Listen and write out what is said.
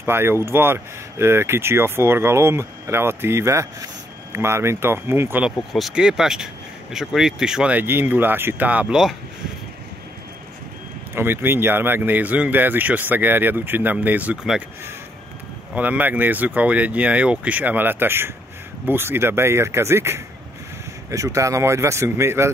Pályaudvar, kicsi a forgalom relatíve, mármint a munkanapokhoz képest, és akkor itt is van egy indulási tábla, amit mindjárt megnézünk, de ez is összegerjed, úgyhogy nem nézzük meg, hanem megnézzük, ahogy egy ilyen jó kis emeletes busz ide beérkezik, és utána majd